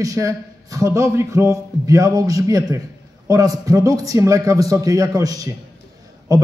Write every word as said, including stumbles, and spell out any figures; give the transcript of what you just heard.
Się w hodowli krów białogrzbietych oraz produkcji mleka wysokiej jakości.